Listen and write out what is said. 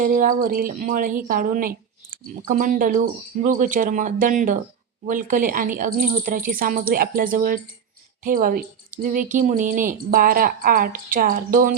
शरीरावरील मळही काढू नये. कमंडलू, मृगचर्म, दंड, वल्कले आणि अग्निहोत्राची सामग्री आपल्याजवळ ठेवावी. विवेकी मुनीने 12, 8, 4, 2.